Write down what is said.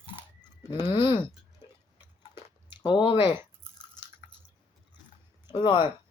โอ้แม่ อร่อย